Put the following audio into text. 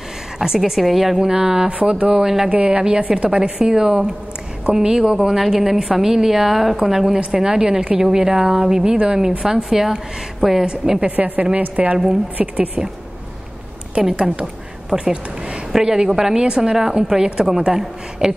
Así que si veía alguna foto en la que había cierto parecido conmigo, con alguien de mi familia, con algún escenario en el que yo hubiera vivido en mi infancia, pues empecé a hacerme este álbum ficticio, que me encantó, por cierto. Pero ya digo, para mí eso no era un proyecto como tal. El